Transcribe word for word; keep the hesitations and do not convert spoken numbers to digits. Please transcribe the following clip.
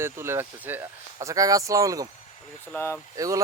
তুলে রাখতেছে। আচ্ছা কাকা, আসসালামু আলাইকুম। ওয়ালাইকুম সালাম। এগুলা।